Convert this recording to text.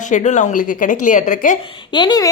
Schedule அவங்களுக்கு கிடைக்கலையாட்டிருக்கு. Anyway.